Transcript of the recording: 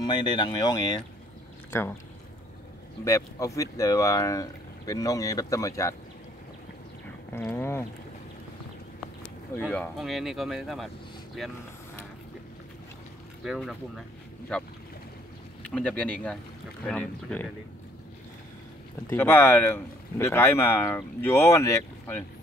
ไม่ได้นั่งในห้องแอร์ ครับ แบบออฟฟิศแต่ว่าเป็นห้องแอร์แบบธรรมชาติ อ๋อ เอ้ย ห้องแอร์นี่ก็ไม่สามารถเปลี่ยนอุณหภูมินะ ครับ มันจะเปลี่ยนเองไง เปลี่ยนเอง มันจะเปลี่ยนเอง เป็นที่ ก็ว่าเดือดไกลมาอยู่วันเด็ก